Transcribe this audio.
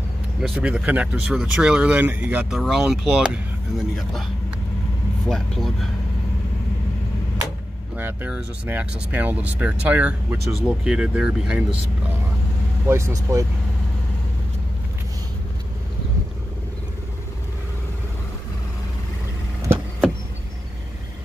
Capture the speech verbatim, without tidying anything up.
And this would be the connectors for the trailer then. You got the round plug, and then you got the flat plug. And that there is just an access panel to the spare tire, which is located there behind this uh, license plate.